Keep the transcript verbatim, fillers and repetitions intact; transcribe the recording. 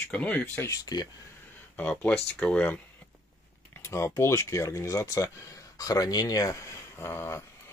Ну и всяческие пластиковые полочки и организация хранения.